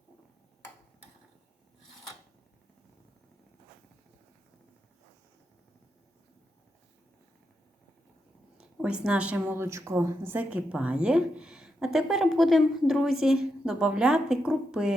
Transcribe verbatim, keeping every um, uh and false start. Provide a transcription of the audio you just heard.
Ось наше молочко закипає. А тепер будемо, друзі, додавати крупи.